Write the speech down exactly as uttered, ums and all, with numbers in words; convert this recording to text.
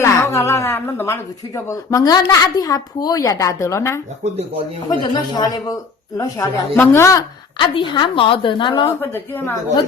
Maqngeur nar aqdui ha pu-eu yaqdaq deuq lawr nar. Maqngeur, aqdui ha mawf-eu deuq nar lawr.